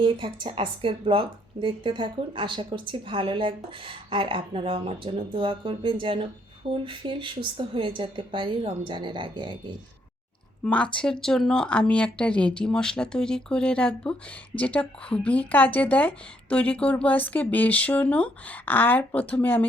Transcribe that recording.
এই থাকছে আজকের ব্লগ, দেখতে থাকুন, আশা করছি ভালো লাগবে। আর আপনারাও আমার জন্য দোয়া করবেন যেন ফুলফিল সুস্থ হয়ে যেতে পারি রমজানের আগে আগেই। মাছের জন্য আমি একটা রেডি মশলা তৈরি করে রাখবো, যেটা খুবই কাজে দেয়। তৈরি করব আজকে বেসনও। আর প্রথমে আমি